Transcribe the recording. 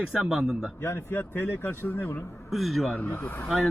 80 bandında. Yani fiyat TL karşılığı ne bunun? 900 civarında. Aynen.